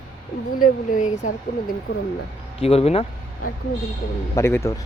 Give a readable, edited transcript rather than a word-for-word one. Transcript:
ভুলে ভুলে হয়ে গেছে, আর কোনোদিন করুম না। কি করবি না? আর কোনোদিন করুম না। বাড়ি কই তোর?